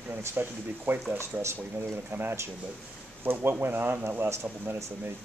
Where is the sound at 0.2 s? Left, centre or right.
Right.